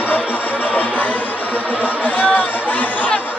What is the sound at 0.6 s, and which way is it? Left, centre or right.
Music, left.